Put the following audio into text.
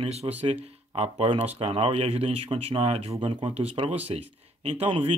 Isso você apoia o nosso canal e ajuda a gente a continuar divulgando conteúdos para vocês. Então, no vídeo